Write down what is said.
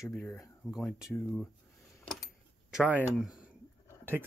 Distributor. I'm going to try and take